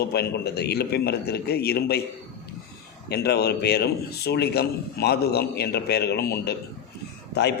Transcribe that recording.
பயன் கொண்டது. இலுப்பை மரத்திற்கு இரும்பை என்ற ஒரு பெயரும் சூளிகம், மாதுகம் என்ற பெயர்களும் உண்டு. தாய்.